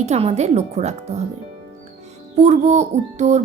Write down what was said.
আমাদের লক্ষ্য রাখতে হবে। পূর্ব, উত্তর,